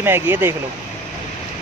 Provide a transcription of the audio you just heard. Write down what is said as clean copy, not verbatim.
Maggi है, देख लो।